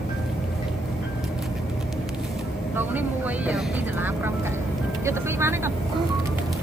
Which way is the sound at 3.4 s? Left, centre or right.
Centre.